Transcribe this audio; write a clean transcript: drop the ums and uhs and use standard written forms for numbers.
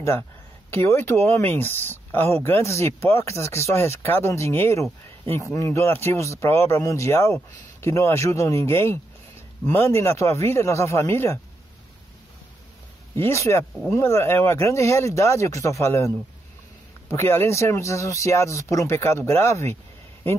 Que 8 homens arrogantes e hipócritas que só arrecadam dinheiro em donativos para a obra mundial, que não ajudam ninguém, mandem na tua vida, na tua família? Isso é uma grande realidade o que estou falando. Porque além de sermos desassociados por um pecado grave, em